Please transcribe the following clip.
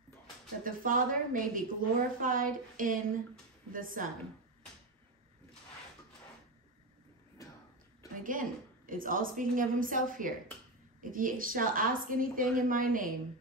That the Father may be glorified in the Son. Again, it's all speaking of himself here. If ye shall ask anything in my name,